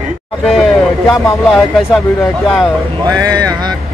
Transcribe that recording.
यहाँ पे क्या मामला है, कैसा भीड़ है, क्या? मैं यहाँ।